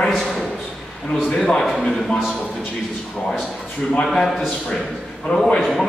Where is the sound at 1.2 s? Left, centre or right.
Centre.